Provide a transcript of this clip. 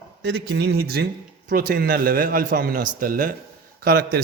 Dedik ki ninhidrin proteinlerle ve alfa amino asitlerle karakteristik.